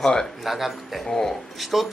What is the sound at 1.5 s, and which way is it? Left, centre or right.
Speech, centre.